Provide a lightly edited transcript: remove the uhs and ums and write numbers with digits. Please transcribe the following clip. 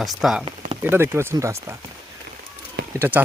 রাস্তা, এটা দেখতে পাচ্ছেন রাস্তা, এটা।